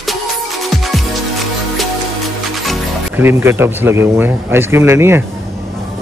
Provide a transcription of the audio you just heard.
Cream के tubs लगे हुए हैं। आइसक्रीम लेनी है?